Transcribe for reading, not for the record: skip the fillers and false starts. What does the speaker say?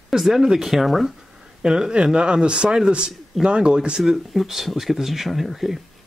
Here's the end of the camera, and on the side of this dongle, you can see that, oops, let's get this in shot here, okay.